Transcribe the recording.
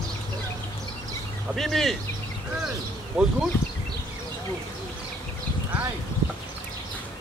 Habibi! Alles gut? Hi.